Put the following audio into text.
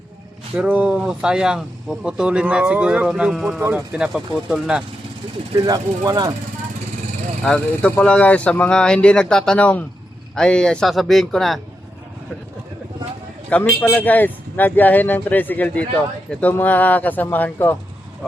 Pero sayang, puputulin na siguro ng pinapuputol. Ano, pinapaputol na. Pinakukuha na. At ito pala guys, sa mga hindi nagtatanong, ay sasabihin ko na. Kami pala guys, nabiyahe ng tricycle dito. Ito mga kasamahan ko.